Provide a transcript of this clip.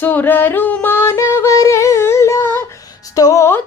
ಸುರರು ಮಾನವರೆಲ್ಲ.